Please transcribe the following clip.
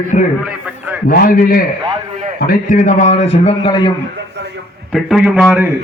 வாழ்விலே அனைத்து விதமான செல்வங்களையும் பெற்றுயுமாறு.